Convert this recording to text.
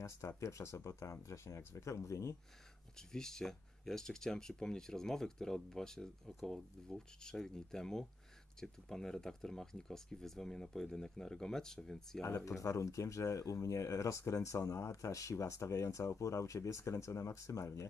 Miasta, pierwsza sobota września jak zwykle, umówieni? Oczywiście. Ja jeszcze chciałem przypomnieć rozmowę, która odbyła się około 2 czy 3 dni temu, gdzie tu pan redaktor Machnikowski wyzwał mnie na pojedynek na ergometrze, więc ja... Ale pod warunkiem, że u mnie rozkręcona ta siła stawiająca opór, a u ciebie skręcona maksymalnie.